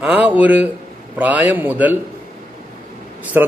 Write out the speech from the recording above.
ആ ഒരു പ്രായം മുതൽ.